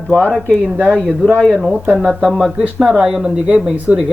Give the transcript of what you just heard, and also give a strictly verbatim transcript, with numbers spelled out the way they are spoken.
ದ್ವಾರಕೆಯಿಂದ ಯದುರಾಯನು ತನ್ನ ತಮ್ಮ ಕೃಷ್ಣರಾಯನೊಂದಿಗೆ ಮೈಸೂರಿಗೆ.